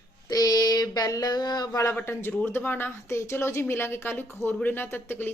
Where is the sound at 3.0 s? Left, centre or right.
Left.